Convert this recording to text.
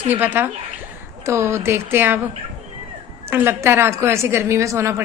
नहीं पता, तो देखते हैं। अब लगता है रात को ऐसी गर्मी में सोना पड़ेगा।